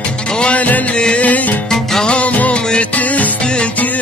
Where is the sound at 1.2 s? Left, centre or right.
Left.